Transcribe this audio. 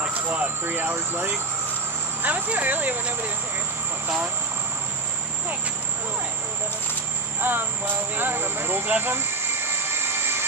Like what, 3 hours late? I was here earlier when nobody was here. What time? Hey, little Devin. Well, I don't remember. Little Devin?